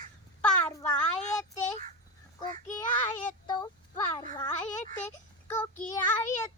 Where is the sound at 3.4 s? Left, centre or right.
Centre.